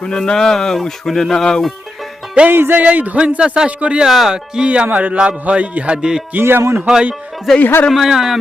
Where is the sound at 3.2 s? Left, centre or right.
Right.